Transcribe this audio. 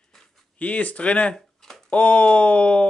Hier is drinne. Oh.